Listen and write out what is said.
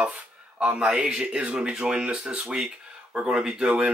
Niasia is going to be joining us this week. We're going to be doing